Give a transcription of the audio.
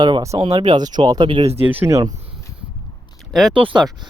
Varsa onları birazcık çoğaltabiliriz diye düşünüyorum. Evet dostlar.